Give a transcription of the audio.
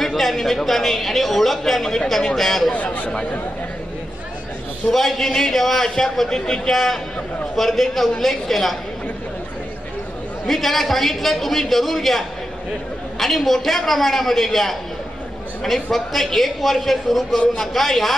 त्या निमित्ताने आणि ओळख त्या निमित्ताने तयार होते. सुभाषजींनी जेव्हा अशा पद्धतीच्या स्पर्धेचा उल्लेख केला, मी त्यांना सांगितलं, तुम्ही जरूर घ्या आणि मोठ्या प्रमाणामध्ये घ्या आणि फक्त एक वर्ष सुरू करू नका. ह्या.